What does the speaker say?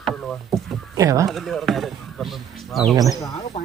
ഏതാ അങ്ങനെ.